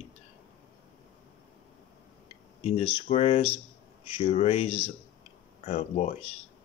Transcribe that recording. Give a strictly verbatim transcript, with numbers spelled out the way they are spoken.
In the squares she raised her voice.